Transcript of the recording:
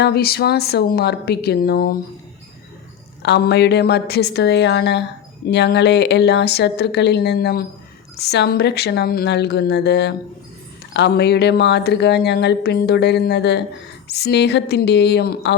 വിശ്വാസവും അർപ്പിക്കുന്നു. അമ്മയുടെ മധ്യസ്ഥതയാണ് ഞങ്ങളെ എല്ലാ ശത്രുക്കളിൽ നിന്നും സംരക്ഷണം നൽകുന്നത്. അമ്മയുടെ മാതൃക ഞങ്ങൾ പിന്തുടരുന്നത് സ്നേഹത്തിന്റെയും.